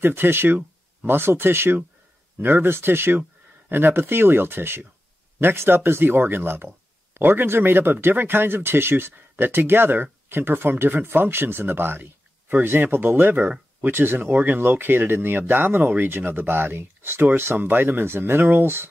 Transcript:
Tissue, muscle tissue, nervous tissue, and epithelial tissue. Next up is the organ level. Organs are made up of different kinds of tissues that together can perform different functions in the body. For example, the liver, which is an organ located in the abdominal region of the body, stores some vitamins and minerals.